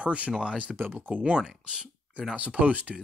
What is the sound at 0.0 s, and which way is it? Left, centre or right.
Speech, right.